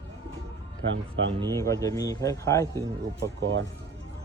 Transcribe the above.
ทางฝั่งนี้ก็จะมีคล้ายๆคืออุปกรณ์